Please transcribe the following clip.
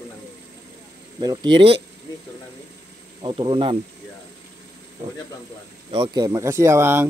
Belok kiri. Ini turunan nih. Oh, turunan. Ya. Turunnya pelan-pelan. Oke, makasih ya, Bang.